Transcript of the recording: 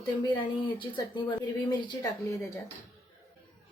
कोथिंबीर आणि ह्याची चटणी, हिरवी मिरची टाकली आहे त्याच्यात.